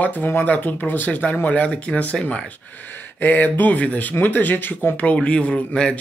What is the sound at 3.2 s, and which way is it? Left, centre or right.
A man's voice, left.